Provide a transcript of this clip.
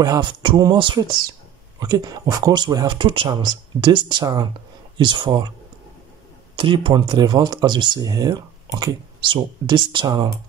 We have two MOSFETs. Okay, of course we have two channels. This channel is for 3.3 volt, as you see here. Okay, so this channel.